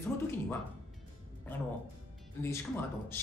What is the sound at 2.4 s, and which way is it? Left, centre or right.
Speech, centre.